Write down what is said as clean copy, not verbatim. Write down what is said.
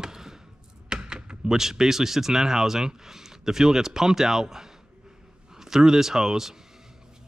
which basically sits in that housing. The fuel gets pumped out through this hose.